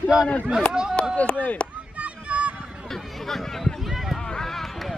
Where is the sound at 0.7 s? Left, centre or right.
Right.